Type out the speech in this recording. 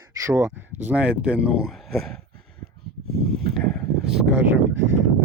Що, знаєте, ну, скажем,